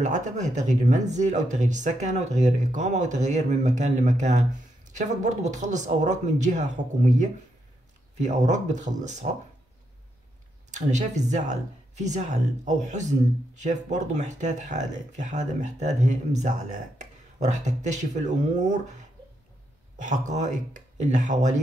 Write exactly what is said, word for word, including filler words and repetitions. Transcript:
العتبة هي تغيير منزل أو تغيير سكن أو تغيير إقامة أو تغيير من مكان لمكان. شايفك برضو بتخلص أوراق من جهة حكومية، في أوراق بتخلصها. أنا شايف الزعل، في زعل أو حزن، شايف برضو محتاج حالة، في حالة محتاج هي مزعلاك، وراح تكتشف الأمور وحقائق اللي حواليك.